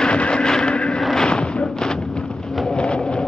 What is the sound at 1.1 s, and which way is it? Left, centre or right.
Artillery fire, left.